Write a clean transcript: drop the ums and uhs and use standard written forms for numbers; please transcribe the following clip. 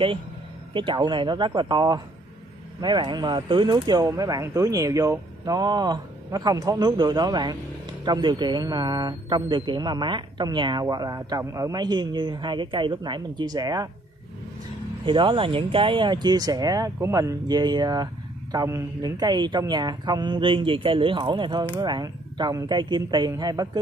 Cái chậu này nó rất là to, mấy bạn mà tưới nước vô, mấy bạn tưới nhiều vô nó không thoát nước được đó các bạn. Trong điều kiện mà mát trong nhà hoặc là trồng ở mái hiên như hai cái cây lúc nãy mình chia sẻ. Thì đó là những cái chia sẻ của mình về trồng những cây trong nhà, không riêng gì cây lưỡi hổ này thôi mấy bạn, trồng cây kim tiền hay bất cứ.